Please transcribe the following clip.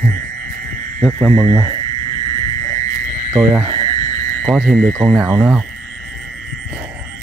Rất là mừng rồi. Coi có thêm được con nào nữa không?